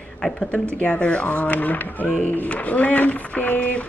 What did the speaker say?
I put them together on a landscape.